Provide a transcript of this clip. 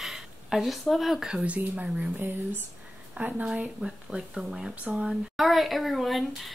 I just love how cozy my room is at night with like the lamps on. All right, everyone.